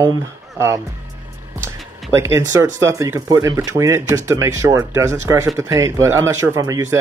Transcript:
Like insert stuff that you can put in between it just to make sure it doesn't scratch up the paint, but I'm not sure if I'm gonna use that.